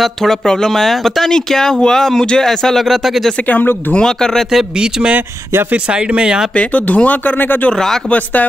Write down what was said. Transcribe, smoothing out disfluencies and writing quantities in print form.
साथ थोड़ा प्रॉब्लम आया, पता नहीं क्या हुआ। मुझे ऐसा लग रहा था कि जैसे कि हम लोग धुआं कर रहे थे बीच में या फिर साइड में यहाँ पे, तो धुआं करने का जो राख बचता है।